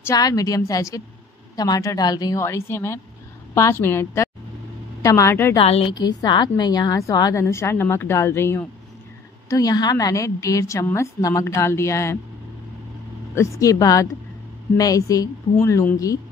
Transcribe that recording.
4 medium size के टमाटर डाल रही हूँ और इसे मैं 5 मिनट तक। टमाटर डालने के साथ मैं यहाँ स्वाद अनुसार नमक डाल रही हूँ। तो यहाँ मैंने 1.5 चम्मच नमक डाल दिया है। उसके बाद मैं इसे भून लूँगी।